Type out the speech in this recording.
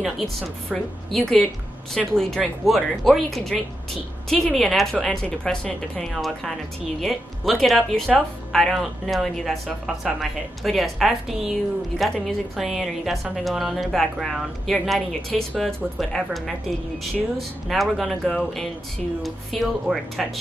Eat some fruit. You could simply drink water, or you could drink tea. Tea can be a natural antidepressant depending on what kind of tea you get. Look it up yourself. I don't know any of that stuff off the top of my head. But yes, after you got the music playing or you got something going on in the background, you're igniting your taste buds with whatever method you choose. Now we're gonna go into feel or touch.